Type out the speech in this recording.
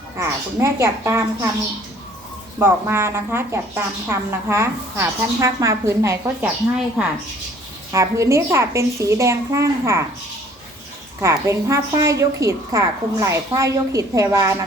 ค่ะ คุณแม่จัดตามคำ บอกมานะคะ จัดตามคำนะคะ ค่ะท่านทักมาผืนไหนก็จัดให้ค่ะ ค่ะผืนนี้ค่ะเป็นสีแดงคลั่งค่ะ ค่ะ เป็นผ้าฝ้ายยกขิดค่ะ คุมไหล่ฝ้ายยกขิดแพรวานะ